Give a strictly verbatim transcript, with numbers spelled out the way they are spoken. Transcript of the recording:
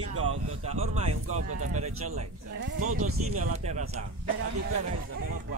Il Golgota, ormai è un Golgota per eccellenza, molto simile alla Terra Santa, la differenza però qua.